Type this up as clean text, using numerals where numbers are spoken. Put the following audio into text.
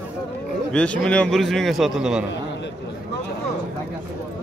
5 million 100 mingga sotildi mana.